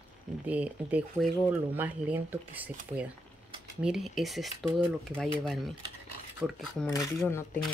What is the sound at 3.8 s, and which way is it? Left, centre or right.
Speech, centre.